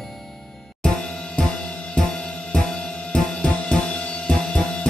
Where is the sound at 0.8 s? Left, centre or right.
Centre.